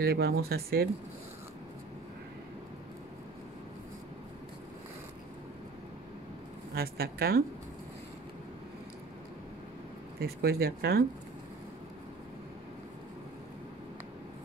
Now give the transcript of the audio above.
Le vamos a hacer hasta acá, después de acá.